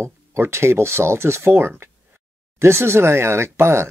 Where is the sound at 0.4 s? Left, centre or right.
Right.